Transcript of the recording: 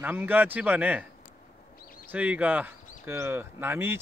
남가 집안에 저희가 그 남이.